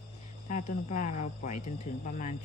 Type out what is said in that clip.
ถ้าต้นกล้าเราปล่อยจนถึงประมาณ